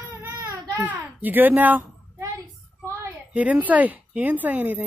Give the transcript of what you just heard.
You good now? Daddy's quiet. He didn't say anything.